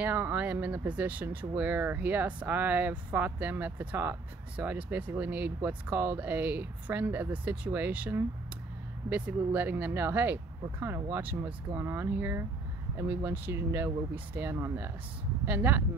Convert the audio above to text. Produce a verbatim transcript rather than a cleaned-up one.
Now I am in the position to where, yes, I've fought them at the top. So I just basically need what's called a friend of the situation, basically letting them know, hey, we're kind of watching what's going on here, and we want you to know where we stand on this. And that